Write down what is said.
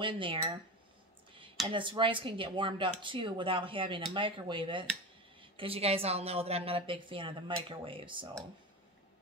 In there. And this rice can get warmed up too without having to microwave it, because you guys all know that I'm not a big fan of the microwave, so.